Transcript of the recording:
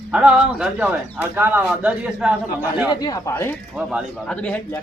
હાલો, હવે હું ઘર જાવ હવે. હવે કાલ આવો, 10 દિવસ પછી આવશો ભંગાર લેવા. પાળી હતી, આ પાળી. હવે ભાલી ભાલી. આ તો બે હેડ.